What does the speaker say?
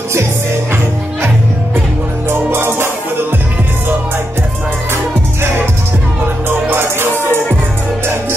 Chasing it. Hey, you wanna know why I walk with a limit hands up like that's my crib. Hey, you wanna know why I feel so good to the back.